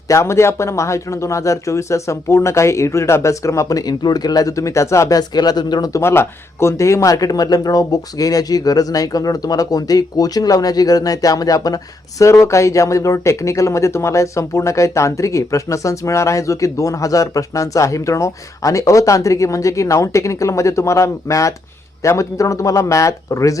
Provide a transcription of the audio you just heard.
त्यामध्ये आपण महावितरण 2024चा संपूर्ण काही A to Z अभ्यासक्रम आपण इन्क्लूड केलेला आहे. जर तुम्ही त्याचा अभ्यास केला तर मित्रांनो, तुम्हाला कोणत्याही मार्केटमधल्या मित्रांनो बुक्स घेण्याची गरज नाही किंवा मित्रांनो, तुम्हाला कोणतेही कोचिंग लावण्याची गरज नाही. त्यामध्ये आपण सर्व काही, ज्यामध्ये मित्रांनो टेक्निकलमध्ये तुम्हाला संपूर्ण काही तांत्रिकी प्रश्नसंच मिळणार आहे, जो की 2000 प्रश्नांचा आहे मित्रांनो. आणि अतांत्रिकी म्हणजे की नॉन टेक्निकलमध्ये तुम्हाला मॅथ, त्यामध्ये मित्रांनो तुम्हाला मॅथ, रिझनिंग.